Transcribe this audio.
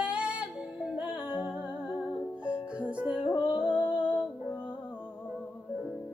Them out, 'cause they're all wrong.